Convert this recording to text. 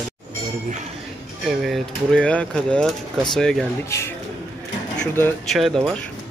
Evet, buraya kadar kasaya geldik. Şurada çay da var.